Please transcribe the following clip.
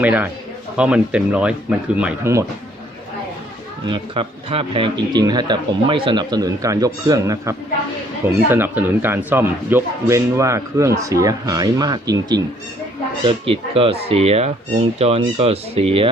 ไม่ได้ เพราะมันเต็มร้อยมันคือใหม่ทั้งหมด นะครับ ถ้าแพงจริงๆนะฮะแต่ผมไม่สนับสนุนการยกเครื่องนะครับ ผมสนับสนุนการซ่อมยกเว้นว่าเครื่องเสียหายมากจริงๆ circuit ก็เสียวงจรก็เสีย